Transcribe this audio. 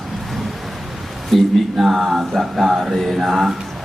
อิมินา สักกาเรนะ